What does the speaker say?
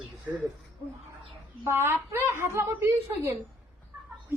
বাপরে, হাতলা আমার বিষ হয়ে গেল।